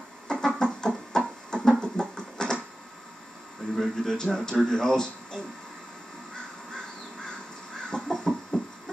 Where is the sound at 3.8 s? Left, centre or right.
Centre.